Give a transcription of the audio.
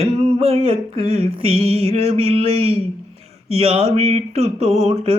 என் வழக்கு தீரவில்லை, யார் வீட்டு தோட்ட.